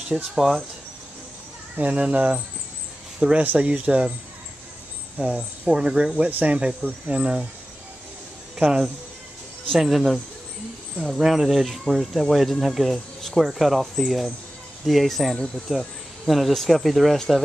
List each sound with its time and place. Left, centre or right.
0.1 s speech: centre
1.8 s speech: right
3.2 s speech: centre
5.2 s speech: centre
8.6 s speech: centre